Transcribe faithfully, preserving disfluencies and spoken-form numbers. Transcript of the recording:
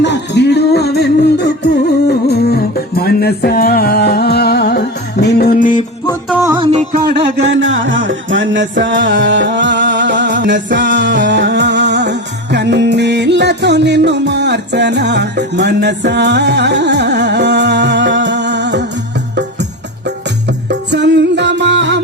విడువవెందుకు మనసా? నిన్ను నిప్పుతోని కడగనా మనసా, మనసా? కన్నీళ్లతో నిన్ను మార్చనా మనసా? చందమామ.